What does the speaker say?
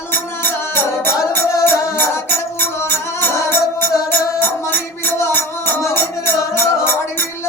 అమ్మని పిలువాను.